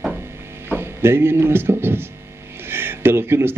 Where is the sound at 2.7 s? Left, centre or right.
Right.